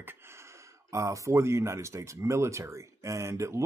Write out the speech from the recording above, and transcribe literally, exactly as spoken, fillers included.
Uh, for the United States military. And it